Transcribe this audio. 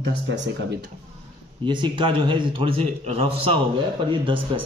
10 पैसे का भी था। ये सिक्का जो है थोड़ी सी रफ सा हो गया है, पर ये 10 पैसे।